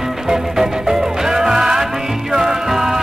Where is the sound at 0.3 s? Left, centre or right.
Centre.